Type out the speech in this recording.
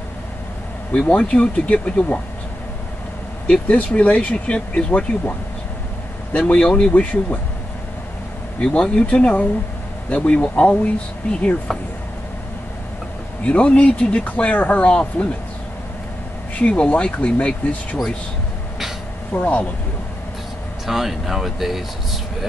We want you to get what you want. If this relationship is what you want, then we only wish you well. We want you to know that we will always be here for you. You don't need to declare her off limits. She will likely make this choice for all of you. I'm telling you, nowadays it's